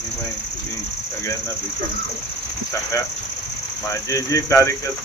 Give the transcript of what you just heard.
तुम्ही सगळ्यांना भेटून सांगा. माझे जे कार्यकर्ते.